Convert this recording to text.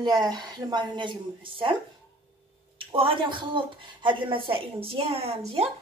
المايونيز المنسم، وغادي نخلط هاد المسائل مزيان مزيان.